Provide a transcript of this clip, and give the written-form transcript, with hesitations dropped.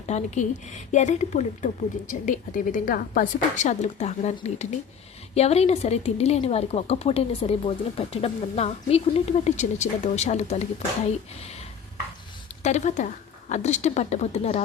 పటానికి ఎర్రటి పూలతో పూజించండి. అదేవిధంగా పశుపక్షాదులకు తాగడానికి నీటిని, ఎవరైనా సరే తిండి లేని వారికి ఒక్క పూటైనా సరే భోజనం పెట్టడం వలన మీకున్నటువంటి చిన్న చిన్న దోషాలు తొలగిపోతాయి. తర్వాత అదృష్టం పట్టబోతున్న.